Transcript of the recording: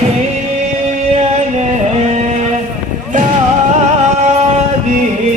نادي.